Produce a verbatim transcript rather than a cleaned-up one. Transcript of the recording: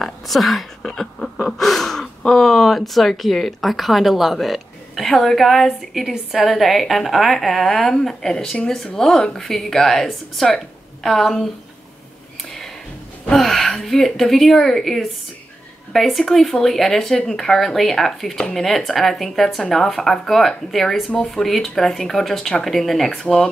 So, oh, it's so cute. I kind of love it. Hello guys, it is Saturday and I am editing this vlog for you guys. So, um, the video is basically fully edited and currently at fifty minutes, and I think that's enough. I've got, there is more footage, but I think I'll just chuck it in the next vlog.